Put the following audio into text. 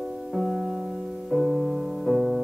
(no speech)